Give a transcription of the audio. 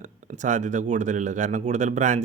സാധ്യത കൂടുതലുള്ളത്. കാരണം കൂടുതൽ ബ്രാഞ്ച്.